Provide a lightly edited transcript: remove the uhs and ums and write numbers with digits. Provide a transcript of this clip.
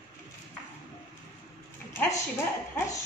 اتهش بقى، اتهش.